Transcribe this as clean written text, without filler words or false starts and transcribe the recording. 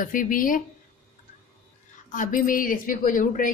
भी है। आप भी मेरी रेसिपी को ज़रूर ट्राई।